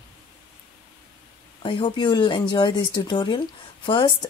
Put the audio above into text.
I hope you will enjoy this tutorial. First,